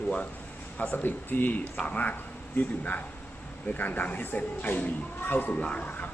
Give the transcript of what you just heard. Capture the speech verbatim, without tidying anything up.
ตัวพลาสติกที่สามารถยืดหยุ่นได้ ในการดันให้เซต IV เข้าสู่รางนะครับ